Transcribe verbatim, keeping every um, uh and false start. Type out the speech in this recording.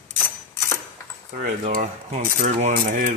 Threads are. I'm gonna thread one in the head.